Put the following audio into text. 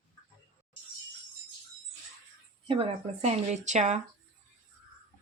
हे बघा, आपलं सँडविचच्या.